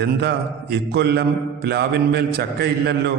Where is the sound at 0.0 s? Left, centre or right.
Right.